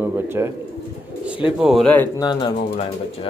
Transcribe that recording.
बच्चा है, स्लिप हो रहा है, इतना नरम मुलायम बच्चा है।